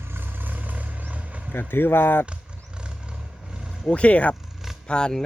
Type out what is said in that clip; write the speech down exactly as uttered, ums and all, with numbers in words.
ก็ถือว่า โอเคครับ ผ่าน